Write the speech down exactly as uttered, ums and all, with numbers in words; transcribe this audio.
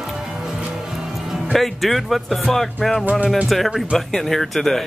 Hey, dude, what the fuck, man? I'm running into everybody in here today.